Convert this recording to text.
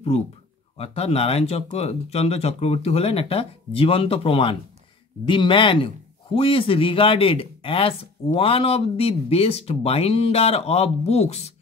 Proof. অর্থাৎ নারায়ণ চন্দ্র চক্রবর্তী হলেন একটা জীবন্ত প্রমাণ। The man who is regarded as one of the best binder of books.